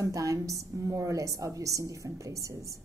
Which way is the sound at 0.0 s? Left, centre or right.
Right.